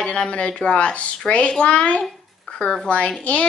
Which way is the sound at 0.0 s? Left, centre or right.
Left.